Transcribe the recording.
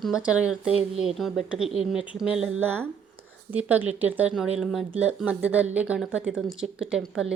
ತುಂಬ ಚೆನ್ನಾಗಿರುತ್ತೆ. ಇಲ್ಲಿ ನೋಡಿ, ಬೆಟ್ಟಗಳು, ಈ ಮೆಟ್ಲ ಮೇಲೆಲ್ಲ ದೀಪಗಳಿಟ್ಟಿರ್ತಾರೆ ನೋಡಿ. ಇಲ್ಲಿ ಮಧ್ಯದಲ್ಲಿ ಗಣಪತಿದೊಂದು ಚಿಕ್ಕ ಟೆಂಪಲ್.